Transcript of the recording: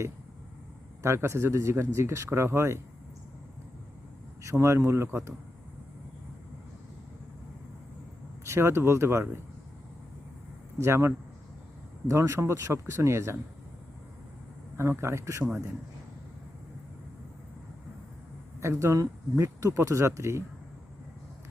তার কাছে যদি জিজ্ঞেস করা হয় সময়ের মূল্য কত, সে হয়তো বলতে পারবে যে আমার ধন সম্পদ সব কিছু নিয়ে যান, আমাকে আরেকটু সময় দেন। একজন মৃত্যু পথযাত্রী।